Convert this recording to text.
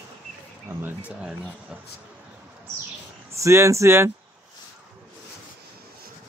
他们在那个吃烟吃烟。